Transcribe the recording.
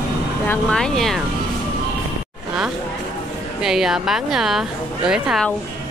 Thang máy nha. Hả? Này bán đồ thể thao.